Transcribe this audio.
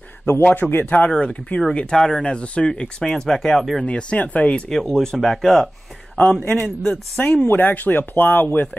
The watch will get tighter or the computer will get tighter, and as the suit expands back out during the ascent phase, it will loosen back up. And the same would actually apply with